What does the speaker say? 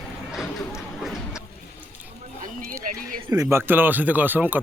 ఇది భక్తుల వసతి కోసం.